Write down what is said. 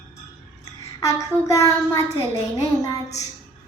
આખું ગામ માથે લઈને નાચ.